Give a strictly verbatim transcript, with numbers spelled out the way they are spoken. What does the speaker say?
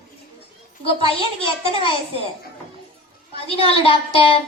உங்க பையனுக்கு எத்தனை வயசு? பதினாலு டாக்டர்.